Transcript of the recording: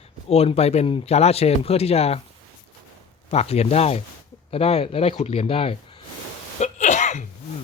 โอนไปเป็น GalaChain เพื่อที่จะ ฝากเหรียญได้ และได้ขุดเหรียญได้